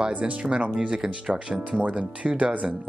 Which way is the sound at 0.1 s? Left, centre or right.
Right.